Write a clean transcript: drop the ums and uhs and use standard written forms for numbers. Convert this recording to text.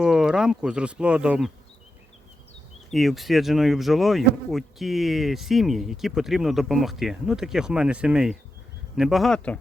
Рамку з розплодом і обсидженою бджолою у ті сім'ї, які потрібно допомогти. Ну, таких у мене сімей небагато.